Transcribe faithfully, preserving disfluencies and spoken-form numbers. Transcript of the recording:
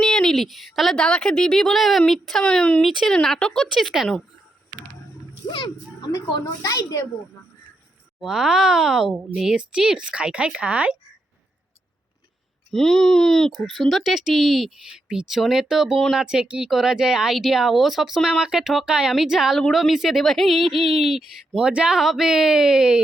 নিয়ে নিলি, তাহলে দাদাকে দিবি বলে মিথ্যা মিছির নাটক করছিস কেন? হুম, আমি কোনোটাই দেবো না। Wow, less chips খাই খাই খাই। হুম, খুব সুন্দর টেস্টি। পিছনে তো বোন আছে, কি করা যায় আইডিয়া। ও সবসময় আমাকে ঠকায়, আমি ঝাল গুঁড়ো মিশিয়ে দেবো, হি হি, মজা হবে।